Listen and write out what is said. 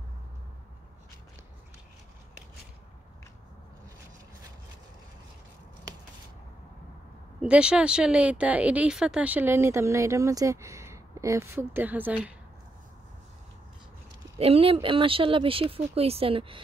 দেশো আসলে ই পাতা আসলে নিতাম না, এটার মাঝে ফুক দেখা যায়। এমনি মাশাআল্লাহ বেশি ফুক অইছে না।